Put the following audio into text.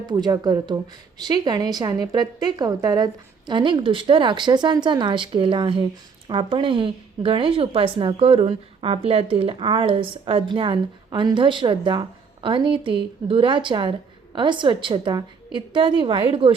पूजा करतो. श्री गणेशाने प्रत्येक अवतारात अनेक दुष्ट राक्षसांचा नाश केला आहे. आपणही गणेश उपासना करून आपल्यातील आळस, अज्ञान, अंधश्रद्धा, अनिती, दुराचार, अस्वच्छता इत्यादी वाईट गोष्टी.